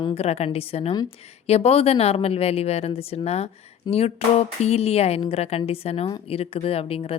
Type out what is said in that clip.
கண்டிஷனும், above the normal வேல்யூவாக இருந்துச்சுன்னா நியூட்ரோபீலியா என்கிற கண்டிஷனும் இருக்குது அப்படிங்கிறத.